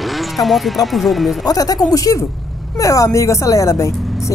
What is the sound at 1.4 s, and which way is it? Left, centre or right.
Speech, left.